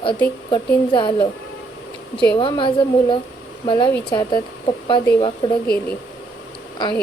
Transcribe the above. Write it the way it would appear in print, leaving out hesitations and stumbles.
अधिक कठीण झालं जेव्हा माझी मुलं मला विचारतात, पप्पा देवाकडं गेले आहेत.